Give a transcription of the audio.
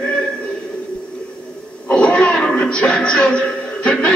A whole lot of the churches today.